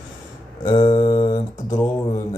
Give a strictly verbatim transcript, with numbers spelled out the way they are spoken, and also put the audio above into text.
أه نقدروا.